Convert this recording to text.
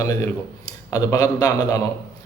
சன்னதி இருக்கும். அது பக்கத்தில் தான் அன்னதானம்.